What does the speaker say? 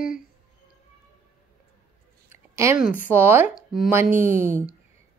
M for money.